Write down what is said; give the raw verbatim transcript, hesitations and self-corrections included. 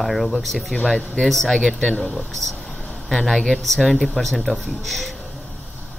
Robux. If you buy this, I get ten Robux, and I get seventy percent of each.